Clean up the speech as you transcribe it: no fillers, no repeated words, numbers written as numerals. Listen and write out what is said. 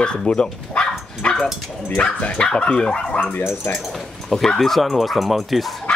Where's the bulldog? Bulldog the other side. The puppy. On the other side. Okay, this one was the Maltese.